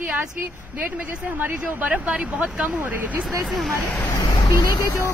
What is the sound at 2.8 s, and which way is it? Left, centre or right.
Speech, right.